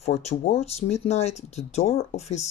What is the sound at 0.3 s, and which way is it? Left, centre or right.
Speech, left.